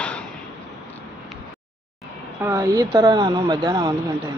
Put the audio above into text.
ಈ ಥರ ನಾನು ಮಧ್ಯಾಹ್ನ 1 ಗಂಟೆಯಿಂದ.